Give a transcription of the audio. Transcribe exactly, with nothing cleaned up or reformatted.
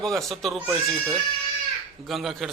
बघा, सत्तर रुपयाचं इथं गंगाखेड.